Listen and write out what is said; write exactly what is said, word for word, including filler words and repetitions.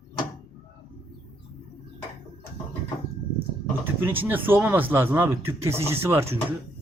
Bu tüpün içinde su olmaması lazım abi. Tüp kesicisi var çünkü.